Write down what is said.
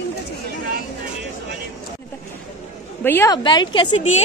भैया बेल्ट कैसे दिए?